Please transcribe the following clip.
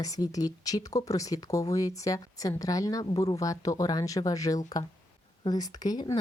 На світлі чітко прослідковується центральна бурувато-оранжева жилка. Листки на